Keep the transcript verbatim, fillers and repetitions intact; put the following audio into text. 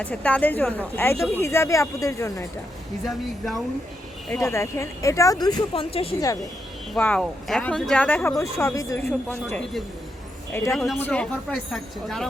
আচ্ছা, তাদের জন্য, একদম হিজাবি আপুদের জন্য এটা। Hijabi ground. এটা দেখেন, এটাও দুশো পঞ্চাশে যাবে। ওয়াও, এখন যা দেখাবো সবই দুশো পঞ্চাশ। এটা হচ্ছে অফার প্রাইস থাকছে। যারা।